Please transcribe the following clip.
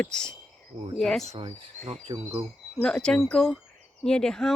Wood, Yes. That's right. Not jungle. Not jungle, near the house.